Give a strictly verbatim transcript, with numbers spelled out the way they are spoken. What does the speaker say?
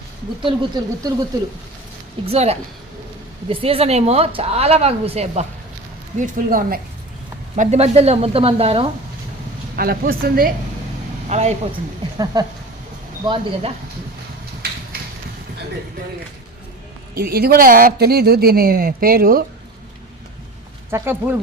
గుత్తులు గుత్తులు గుత్తులు గుత్తులు ఇగ్జోరా. ఇది సీజన్ ఏమో, చాలా బాగా పూసాయి అబ్బా, బ్యూటిఫుల్గా ఉన్నాయి. మధ్య మధ్యలో ముద్ద మందారం అలా పూస్తుంది, అలా అయిపోతుంది. బాగుంది కదా. ఇది ఇది కూడా తెలియదు దీని పేరు. చక్కగా పూలు.